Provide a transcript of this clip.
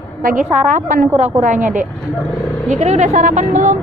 Lagi sarapan kura-kuranya, Dek. Jikri udah sarapan belum?